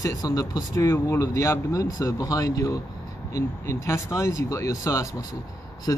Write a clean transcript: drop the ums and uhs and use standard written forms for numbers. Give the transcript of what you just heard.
Sits on the posterior wall of the abdomen, so behind your intestines you've got your psoas muscle. So